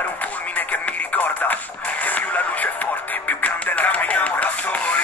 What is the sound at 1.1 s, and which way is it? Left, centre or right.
Radio, left.